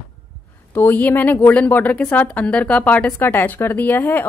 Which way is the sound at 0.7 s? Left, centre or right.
Left.